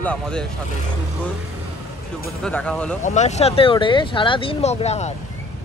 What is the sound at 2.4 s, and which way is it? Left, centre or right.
Speech, centre.